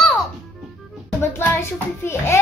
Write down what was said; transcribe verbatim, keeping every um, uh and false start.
طب اطلعي شوفي في إيه.